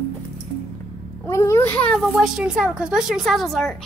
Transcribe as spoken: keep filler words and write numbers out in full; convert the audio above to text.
When you have a Western saddle, because Western saddles are